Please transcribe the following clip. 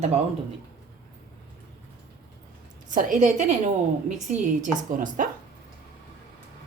బాగుంటుంది. సరే, ఇదైతే నేను మిక్సీ చేసుకొని వస్తా.